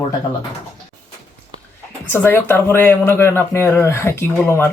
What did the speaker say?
টাকা লাগবে। আচ্ছা যাই হোক, তারপরে মনে করেন আপনার কি বলবো আর।